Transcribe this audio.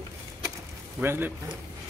Goyang slip.